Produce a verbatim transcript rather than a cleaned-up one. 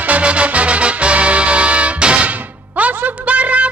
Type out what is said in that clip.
ఓ Subbarao.